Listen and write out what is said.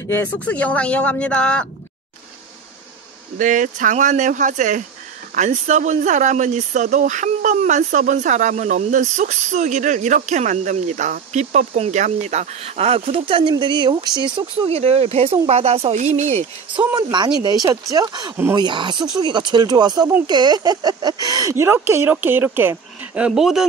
예, 쑥쑥이 영상 이어갑니다. 네, 장안의 화제. 안 써본 사람은 있어도 한 번만 써본 사람은 없는 쑥쑥이를 이렇게 만듭니다. 비법 공개합니다. 아, 구독자님들이 혹시 쑥쑥이를 배송받아서 이미 소문 많이 내셨죠? 어머, 야, 쑥쑥이가 제일 좋아. 써본게. 이렇게 모든.